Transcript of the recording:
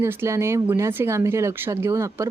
नसल्याने गुन्ह्याचे गांभीर्य लक्षात घेऊन अप्पर.